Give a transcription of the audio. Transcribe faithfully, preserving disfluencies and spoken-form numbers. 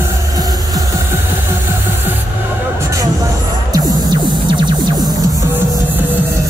(no speech)